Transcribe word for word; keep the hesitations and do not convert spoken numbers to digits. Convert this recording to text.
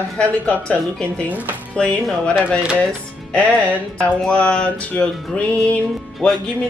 Helicopter looking thing, plane or whatever it is. And I want your green. Well, give me